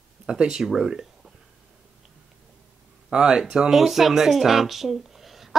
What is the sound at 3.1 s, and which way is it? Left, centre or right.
Speech, centre.